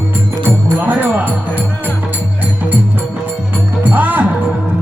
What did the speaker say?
वा रे वा. हा.